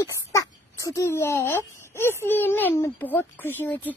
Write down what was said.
तक छुट्टी दिया है, इसलिए मैं बहुत खुशी हो चुकी।